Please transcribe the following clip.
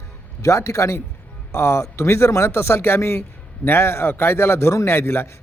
ज्या ठिकाणी तुम्ही जर म्हणत असाल की आम्ही न्याय कायद्याला धरून न्याय दिला.